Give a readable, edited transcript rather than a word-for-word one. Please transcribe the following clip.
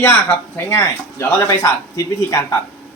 ยากครับใช้ง่าย เดี๋ยวเราจะไปสาธิตวิธีการตัด